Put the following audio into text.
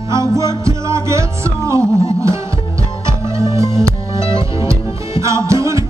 I work till I get sore. I'll do anything.